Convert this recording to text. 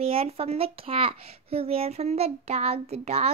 Ran from the cat, who ran from the dog. The dog.